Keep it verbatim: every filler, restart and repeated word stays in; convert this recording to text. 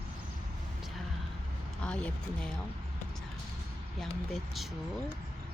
자, 아, 예쁘네요. 자, 양배추.